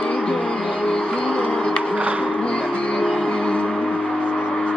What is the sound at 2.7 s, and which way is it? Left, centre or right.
Music, left.